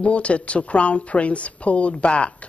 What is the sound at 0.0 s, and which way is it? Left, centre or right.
A woman's voice, left.